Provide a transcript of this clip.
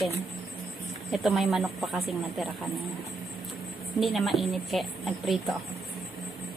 Ito may manok pa kasing natira kanina. Hindi na mainit kaya nagprito ako.